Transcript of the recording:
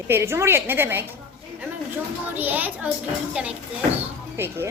Peri, Cumhuriyet ne demek? Öğretmenim, Cumhuriyet özgürlük demektir. Peki.